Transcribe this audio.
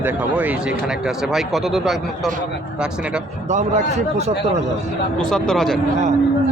দেখাবো, এই যে এখানে একটা আছে। ভাই, কত দূর রাখছেন এটা? দাম রাখছি 75,000। 75,000। হ্যাঁ।